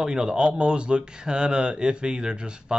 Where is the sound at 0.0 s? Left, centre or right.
Centre.